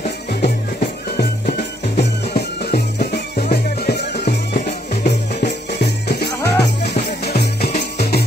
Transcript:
(no speech)